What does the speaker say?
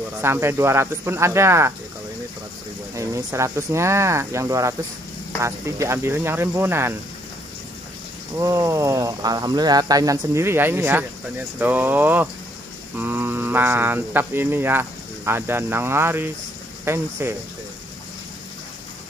Sampai 200 pun ada. Ya, kalau ini 100.000 aja. Ini 100-nya, yang 200 pasti diambilin yang rimbunan. Wow, alhamdulillah tainan sendiri ya ini ya. Iya, tanian sendiri. Tuh, mantap ini ya. Ada Nangari Tense.